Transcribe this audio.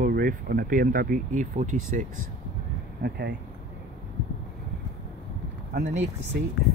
Roof on a BMW E46. Okay. Underneath the seat,